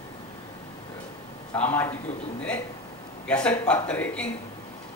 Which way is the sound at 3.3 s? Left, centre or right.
Centre.